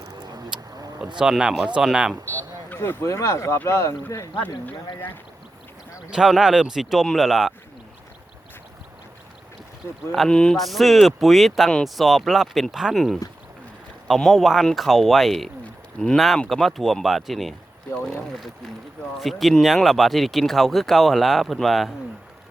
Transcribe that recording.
อ่อนซ้อนน้ำ อ่อนซ้อนน้ำ ซื้อปุ๋ยมาสอบละพัน ชาวนาเริ่มสิจ่มแล้วล่ะ ซื้อปุ๋ย อันซื้อปุ๋ยตั้งสอบละเป็นพัน เอามาหว่านข้าวไว้ น้ำก็มาท่วมบาดทีนี้ เดี๋ยวยังก็ไปกินคือเก่า สิกินหยังล่ะบาดทีนี้ กินข้าวคือเก่าหั่นล่ะเพิ่นว่า